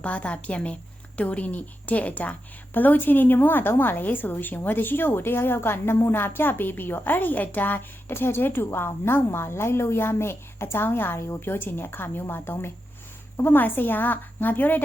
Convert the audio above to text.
ဘာသာပြန်မယ်။通りにတဲ့အတိုင်းဘလို့ချင်းနေမျိုးမျိုးကသုံးပါလဲဆိုလို့ရှိရင်私တို့ကိုတယောက်ယောက်ကနမူနာပြပေးပြီးတော့အဲ့ဒီအတိုင်းတစ်ထပ်တည်းတူအောင်နောက်မှာလိုက်လို့ရမယ့်အကြောင်းအရာတွေကိုပြောချင်တဲ့အခါမျိုးမှာသုံးမယ်။ဥပမာဆရာကငါပြောတဲ့